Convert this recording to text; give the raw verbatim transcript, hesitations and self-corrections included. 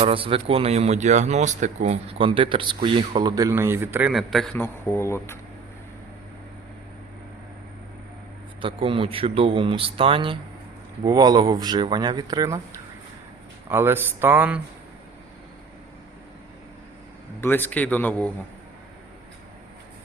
Зараз виконуємо діагностику кондитерської холодильної вітрини Технохолод. В такому чудовому стані, бувалого вживання вітрина, але стан близький до нового.